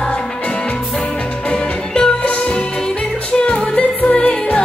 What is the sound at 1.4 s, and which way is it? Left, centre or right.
Music, left.